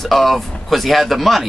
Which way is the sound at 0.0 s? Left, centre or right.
Centre.